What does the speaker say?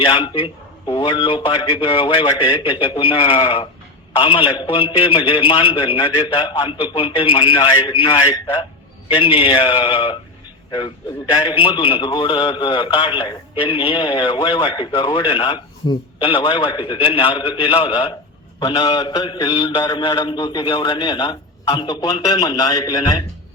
आमची वडिलोपार्जित वहिवाट आहे, त्याच्यातून आम्हाला कोणते म्हणजे मानधन न देता, आमचं कोणते म्हणणं न ऐकता त्यांनी डायरेक्ट मधूनच रोड काढलाय. त्यांनी वहिवाटीचा रोड आहे ना, त्यांना वहिवाटीचा त्यांनी अर्ज केला होता, पण तहसीलदार मॅडम ज्योती देवराने आहे ना, आमचं कोणतंही म्हणणं ऐकलं नाही.